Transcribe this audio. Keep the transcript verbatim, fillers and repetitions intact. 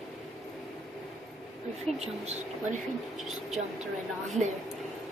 What if he jumps? What if he just jumped right on there?